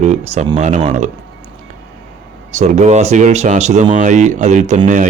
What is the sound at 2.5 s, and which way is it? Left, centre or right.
Speech, right.